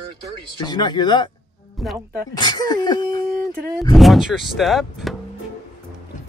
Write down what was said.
Did you not hear that? No. Watch your step.